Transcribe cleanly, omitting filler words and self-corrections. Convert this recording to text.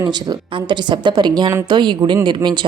అంతటి శబ్ద పరిజ్ఞానంతో ఈ గుడిని నిర్మించారు.